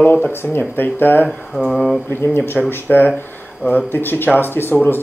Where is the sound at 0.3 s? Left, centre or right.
Left.